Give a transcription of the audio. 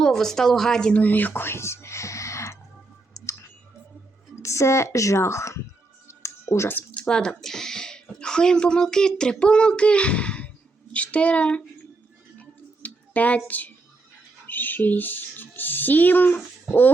Слово стало гадіною якоюсь. Це жах. Ужас. Ладно. Рахуємо помилки. Три помилки. Чотири. П'ять. Шість. Сім.